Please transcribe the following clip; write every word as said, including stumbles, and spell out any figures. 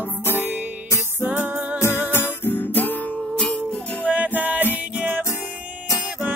смысл? У, это ли не выбор?